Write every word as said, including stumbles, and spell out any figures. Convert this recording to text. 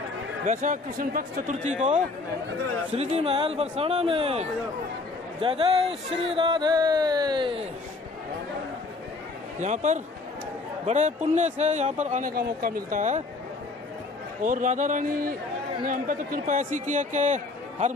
वैशाख कृष्ण पक्ष चतुर्थी को श्री जी महल बरसाना में जय जय श्री राधे। यहाँ पर बड़े पुण्य से यहाँ पर आने का मौका मिलता है और राधा रानी ने हम पे तो कृपा ऐसी की है कि हर।